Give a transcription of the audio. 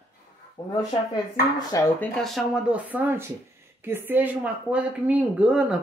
O meu chafezinho é um chá. Eu tenho que achar um adoçante que seja uma coisa que me engana.